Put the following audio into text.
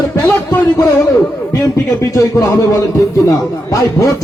Ballot তৈরি করে হলেও বিএনপি কে বিজয়ী করা হবে, বলেন ঠিক কিনা? ভাই, ভোট।